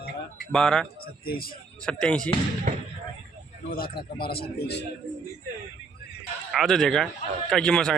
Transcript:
12. 87. 87. 90 11 11 12 87. आदत आहे का? काय किंमत सांग?